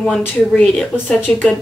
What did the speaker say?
One to read. It was such a good